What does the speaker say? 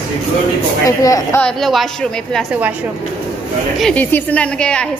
এইফালে ৱাছৰুম, এইফালে আছে ৱাছৰুম। ৰিচিপশ্যনত এনেকৈ আহি।